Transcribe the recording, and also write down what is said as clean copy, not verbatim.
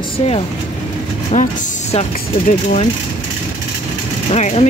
Sale. That sucks, the big one. All right, let me.